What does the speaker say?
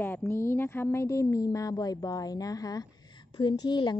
แบบนี้นะคะไม่ได้มีมาบ่อยๆนะคะ พื้นที่หลัง